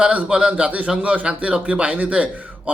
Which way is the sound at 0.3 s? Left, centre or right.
Right.